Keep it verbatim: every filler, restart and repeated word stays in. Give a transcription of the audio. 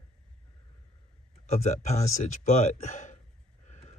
of that passage. But